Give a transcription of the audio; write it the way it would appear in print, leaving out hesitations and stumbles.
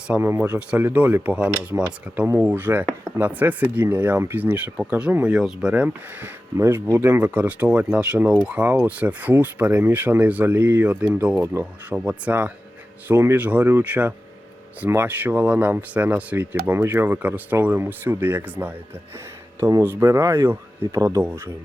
Саме може в солідолі погана змазка, тому вже на це сидіння я вам пізніше покажу, ми його зберемо. Ми ж будемо використовувати наше ноу-хау, це фус, перемішаний з олією один до одного, щоб оця суміш горюча змащувала нам все на світі, бо ми ж його використовуємо усюди, як знаєте. Тому збираю і продовжуємо.